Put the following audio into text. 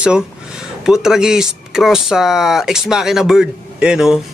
So, Putragis cross sa Ex Machina Bird. Ayan oh.